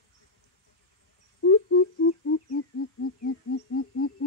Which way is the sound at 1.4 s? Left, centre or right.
Left.